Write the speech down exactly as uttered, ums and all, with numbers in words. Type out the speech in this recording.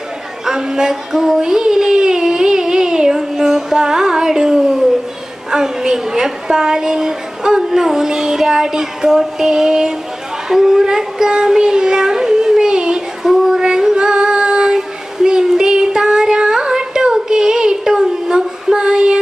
അമ്മക്കുയിലേ ഒന്നു പാടൂ, അമ്മിഞ്ഞപ്പാലിൽ ഒന്നു നീരാടിക്കോട്ടെ. ഉറക്കമില്ലമ്മേ ഉറങ്ങാൻ, നിന്റെ താരാട്ടു കേട്ടൊന്നു മയ.